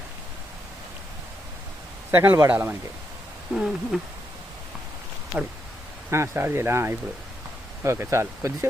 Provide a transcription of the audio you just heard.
సెకండ్లు పడాలి మనకి. స్టార్ట్ చేయాలి. ఇప్పుడు ఓకే చాలు కొద్దిసేపు.